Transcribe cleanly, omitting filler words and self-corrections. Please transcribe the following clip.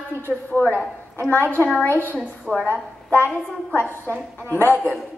Future Florida and my generation's Florida, that is in question. And Megan.